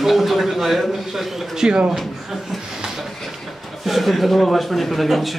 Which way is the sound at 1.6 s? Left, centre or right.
Right.